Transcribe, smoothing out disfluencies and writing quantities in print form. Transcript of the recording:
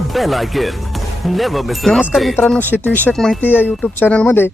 Bell icon. Never miss an update. नमस्कार मित्रांनो, शेतीविषयक माहिती या यूट्यूब चॅनलमध्ये.